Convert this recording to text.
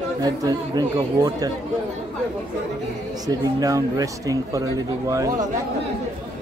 Had a drink of water, sitting down, resting for a little while.